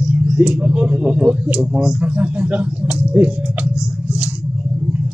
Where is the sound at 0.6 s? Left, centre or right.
Right.